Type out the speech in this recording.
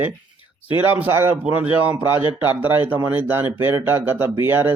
Sriram Sagar పునర్జీవం project అర్ధరహితమని, దాని పేరిట గత బీఆర్ఎస్.